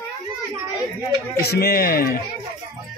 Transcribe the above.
इसमें।